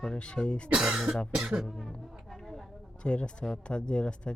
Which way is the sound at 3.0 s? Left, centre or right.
Left.